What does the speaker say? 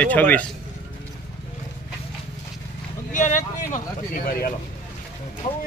26. 11 21.